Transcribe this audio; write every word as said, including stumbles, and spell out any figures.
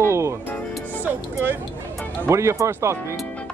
So good. What are your first thoughts, B?